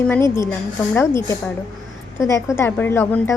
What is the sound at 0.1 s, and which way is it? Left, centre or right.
A woman's voice, centre.